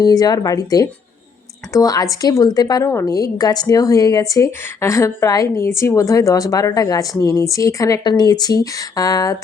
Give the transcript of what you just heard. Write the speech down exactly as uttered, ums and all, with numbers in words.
নিয়ে যাওয়ার বাড়িতে। তো আজকে বলতে পারো অনেক গাছ নেওয়া হয়ে গেছে, প্রায় নিয়েছি বোধহয় দশ বারোটা গাছ নিয়ে নিয়েছি। এখানে একটা নিয়েছি।